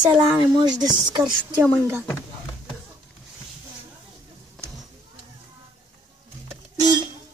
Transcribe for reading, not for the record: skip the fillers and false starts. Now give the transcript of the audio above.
Селя не може да се скараш от тия мангал.